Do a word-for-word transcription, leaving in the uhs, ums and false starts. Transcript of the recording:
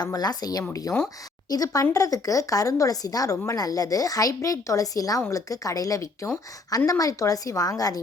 குழம்புலாம் செய்ய முடியும். இது பண்ணுறதுக்கு கருந்துளசி தான் ரொம்ப நல்லது. ஹைப்ரிட் துளசிலாம் உங்களுக்கு கடையில் விற்கும். அந்த மாதிரி துளசி வாங்காதீங்க.